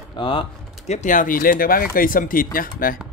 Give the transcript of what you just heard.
Đó. Tiếp theo thì lên cho bác cái cây sâm thịt nhá. Đây.